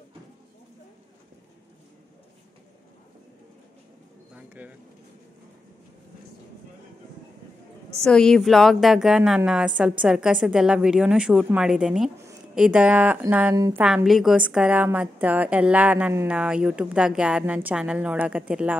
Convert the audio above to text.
Danke. So ಈ ವ್ಲಾಗ್ದಾಗ ನಾನು ಸ್ವಲ್ಪ ಸರ್ಕಸದೆಲ್ಲ ವಿಡಿಯೋನೂ ಶೂಟ್ ಮಾಡಿದ್ದೇನೆ. ಇದು ನನ್ನ ಫ್ಯಾಮ್ಲಿಗೋಸ್ಕರ ಮತ್ತು ಎಲ್ಲ ನನ್ನ ಯೂಟ್ಯೂಬ್ದಾಗ ಯಾರು ನನ್ನ ಚಾನಲ್ ನೋಡಕತ್ತಿರಲ್ಲ.